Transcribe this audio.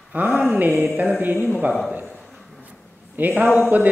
ආන්නේ එතන තියෙන්නේ මොකක්ද? ඒක.